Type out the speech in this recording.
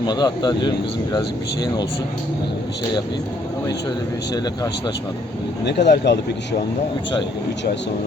Hatta diyorum kızım birazcık bir şeyin olsun, bir şey yapayım. Ama hiç öyle bir şeyle karşılaşmadım. Ne kadar kaldı peki şu anda? 3 ay. 3 ay sonra.